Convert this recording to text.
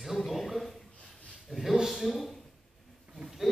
Heel donker en heel stil. Toen twee